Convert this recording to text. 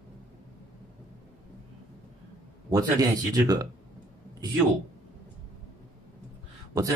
我在练习这个右，我在。